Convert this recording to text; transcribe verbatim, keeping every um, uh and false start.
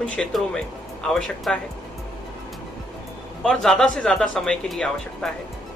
उन क्षेत्रों में आवश्यकता है और ज़्यादा से ज़्यादा समय के लिए आवश्यकता है।